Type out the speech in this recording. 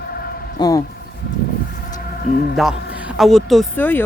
О. Да. А от то все я.